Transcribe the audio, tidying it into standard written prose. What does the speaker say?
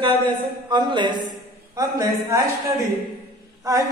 काय द्यायचं? Unless I study, I.